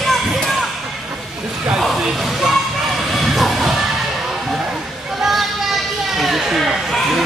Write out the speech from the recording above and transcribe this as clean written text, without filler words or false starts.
This guy's name is John.